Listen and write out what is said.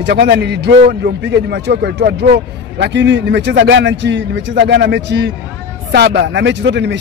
Cha kwanza nilidraw, ndio mpige Juma Choki alitoa draw, lakini nimecheza Ghana mechi 7 na mechi zote.